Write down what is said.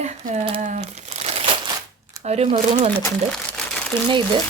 ഒരു മെറൂൺ വന്നിട്ടുണ്ട്. പിന്നെ ഇത്.